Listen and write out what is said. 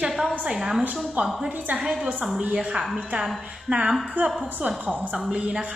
จะต้องใส่น้ำให้ชุ่มก่อนเพื่อที่จะให้ตัวสำลีค่ะ มีการน้ำเคลือบทุกส่วนของสำลีนะคะ